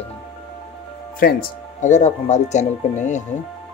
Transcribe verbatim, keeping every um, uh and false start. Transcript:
हैं। फ्रेंड्स, अगर आप हमारे चैनल पर नए हैं।